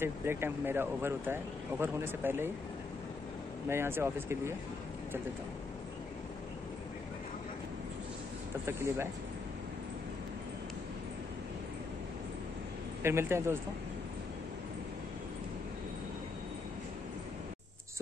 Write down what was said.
Break time मेरा over होता है, ओवर होने से पहले ही मैं यहाँ से ऑफिस के लिए चल देता हूँ। तब तक के लिए बाय, फिर मिलते हैं दोस्तों।